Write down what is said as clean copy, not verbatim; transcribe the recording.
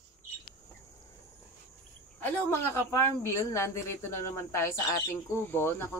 Hello mga ka-Farmville, nandirito na naman tayo sa ating kubo na kung